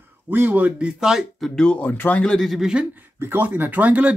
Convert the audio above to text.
We will decide to do on triangular distribution because in a triangular